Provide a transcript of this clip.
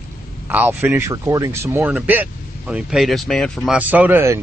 I'll finish recording some more in a bit. Let me pay this man for my soda and